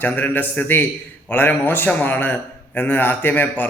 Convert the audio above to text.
ചന്ദ്രന്റെ സ്ഥിതി വളരെ മോശമാണ് എന്ന് ആദ്യമേ.